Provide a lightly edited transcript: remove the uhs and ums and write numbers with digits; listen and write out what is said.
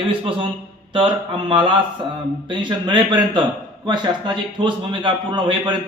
23 पासून तर आम्हाला पेन्शन मिळेपर्यंत किंवा शासनाची ठोस भूमिका पूर्ण होईपर्यंत.